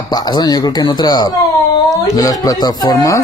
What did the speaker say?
Pasan, yo creo que en otra de las plataformas.